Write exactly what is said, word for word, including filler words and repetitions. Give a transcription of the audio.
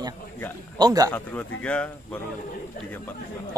Enggak. Oh enggak. Satu, dua, tiga, baru tiga, empat, lima.